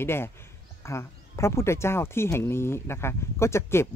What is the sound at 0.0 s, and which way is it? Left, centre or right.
Speech, left.